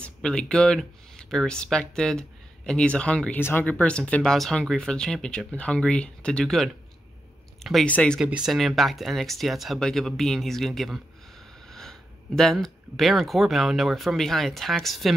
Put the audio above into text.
Really good, very respected, and he's a hungry person. Finn Balor's hungry for the championship and hungry to do good. But he said he's going to be sending him back to NXT. That's how big of a bean he's going to give him. Then, Baron Corbin out of nowhere from behind attacks Finn.